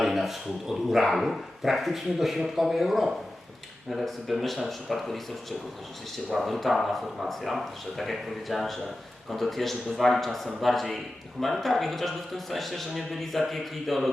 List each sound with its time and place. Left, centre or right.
0.0 s a man's voice: centre